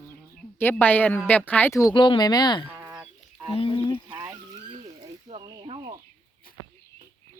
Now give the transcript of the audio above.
เก็บใบอันแบบขายถูกลงไหมแม่ อาจเพิ่นสิขายดีไอ้ช่วงนี้เฮา